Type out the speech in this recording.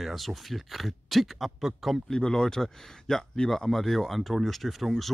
Er so viel Kritik abbekommt, liebe Leute. Ja, liebe Amadeu Antonio Stiftung, so